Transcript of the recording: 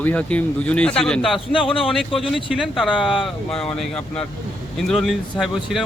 ববি হাকিম দুজনেই ছিলেন। তার শুনে ওখানে অনেক কজনই ছিলেন, তারা মানে অনেক আপনার ইন্দ্রনীল সাহেবও ছিলেন।